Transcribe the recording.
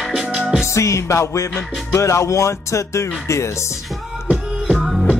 See my women, but I want to do this.